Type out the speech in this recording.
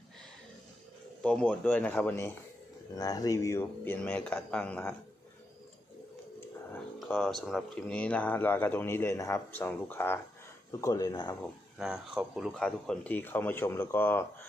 โปรโมทด้วยนะครับวันนี้ นะรีวิวเปลี่ยนบรรยากาศบ้างนะฮะ ก็สำหรับคลิปนี้นะฮะลากันตรงนี้เลยนะครับสำหรับลูกค้าทุกคนเลยนะครับผมนะขอบคุณลูกค้าทุกคนที่เข้ามาชมแล้วก็